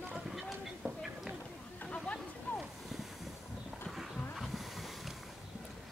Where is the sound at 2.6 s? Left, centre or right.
Centre.